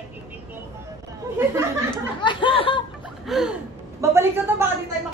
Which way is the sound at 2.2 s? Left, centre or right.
Centre.